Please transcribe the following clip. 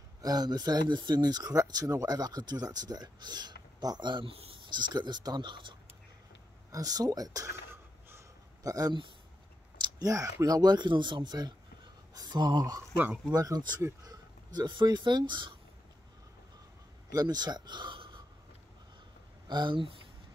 If anything needs correcting or whatever, I could do that today. But just get this done and sorted. But yeah, we are working on something for, well, we're working on two, is it three things? Let me check.